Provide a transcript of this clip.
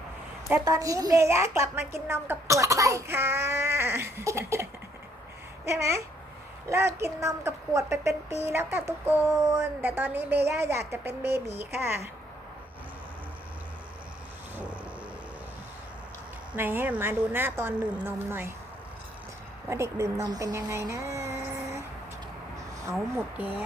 แต่ตอนนี้เบย่ากลับมากินนมกับขวดใหม่ค่ะ ใช่ไหม เลิกกินนมกับขวดไปเป็นปีแล้วค่ะทุกคน แต่ตอนนี้เบย่าอยากจะเป็น baby ค่ะ โอ้ ไหนให้มาดูหน้าตอนดื่มนมหน่อย ว่าเด็กดื่มนมเป็นยังไงนะ เอาหมดแล้